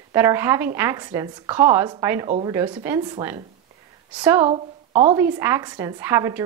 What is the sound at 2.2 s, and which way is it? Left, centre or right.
Speech, centre.